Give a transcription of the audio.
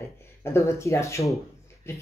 Ma dovevo tirar su, perché.